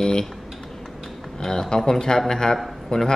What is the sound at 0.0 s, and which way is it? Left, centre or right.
Speech, centre.